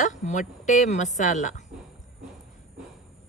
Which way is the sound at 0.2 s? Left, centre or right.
Left.